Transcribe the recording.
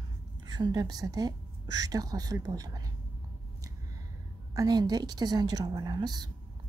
Shunda bizada 3 ta hosil bo'ldi mana. Ana endi ikkita zanjir olib olamiz.